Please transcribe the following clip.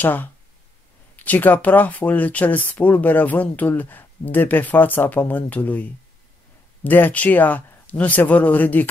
Ci ca praful ce-l spulberă vântul de pe fața pământului. De aceea nu se vor ridica.